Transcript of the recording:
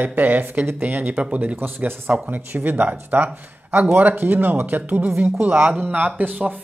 EPF que ele tem ali para poder ele conseguir acessar a conectividade, tá? Agora aqui não, aqui é tudo vinculado na pessoa.